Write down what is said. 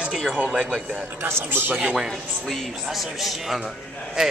Just get your whole leg like that. I got some Looks like you're wearing sleeves. I got some shit. I don't know. Hey.